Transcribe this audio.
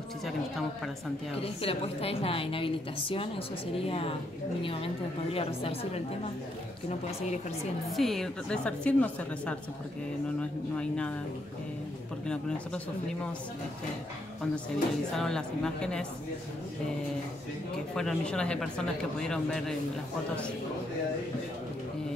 Justicia que necesitamos para Santiago. ¿Crees que la apuesta es la inhabilitación? ¿Eso sería mínimamente, podría resarcir el tema? Que no pueda seguir ejerciendo. Sí, resarcir no se resarce porque no hay nada, porque lo que nosotros sufrimos cuando se viralizaron las imágenes, que fueron millones de personas que pudieron ver las fotos.